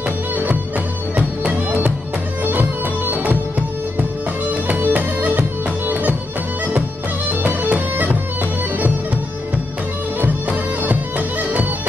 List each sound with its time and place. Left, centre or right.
1.1 s music: right
3.1 s music: right
4.6 s music: right
7.2 s music: right
10.2 s bagpipes: right